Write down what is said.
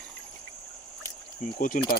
कोचून टाक.